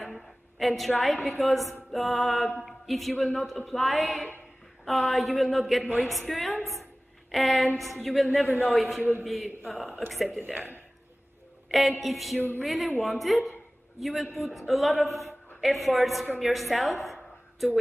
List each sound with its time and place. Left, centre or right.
0.0 s a woman's voice: centre
10.4 s speech: right
12.0 s a man's voice: centre